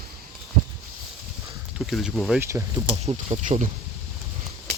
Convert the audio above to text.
Tu kiedyś było wejście, tu była furtka od przodu.